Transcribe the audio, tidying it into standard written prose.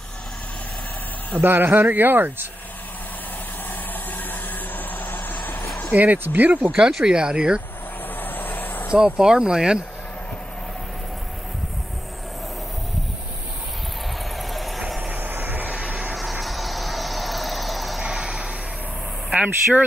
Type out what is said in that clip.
About 100 yards. And it's beautiful country out here. It's all farmland. I'm sure